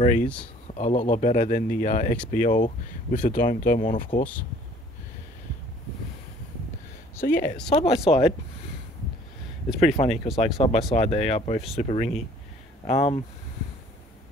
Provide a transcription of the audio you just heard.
Breeze a lot better than the XBL with the dome on, of course. So yeah, side by side, it's pretty funny because like side by side they are both super ringy.